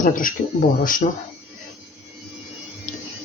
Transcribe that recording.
Можна трошки борошно.